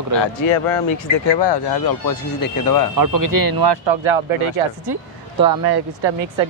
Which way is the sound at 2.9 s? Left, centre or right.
Right.